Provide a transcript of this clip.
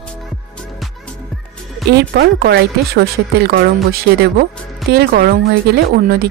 এরপর কড়াইতে সর্ষের তেল গরম বসিয়ে দেব। তেল গরম হয়ে গেলে অন্যদিকে।